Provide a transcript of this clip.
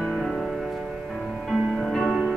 (no speech)